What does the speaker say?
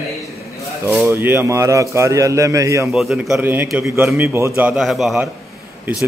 तो ये हमारा कार्यालय में ही हम भोजन कर रहे हैं क्योंकि गर्मी बहुत ज़्यादा है बाहर।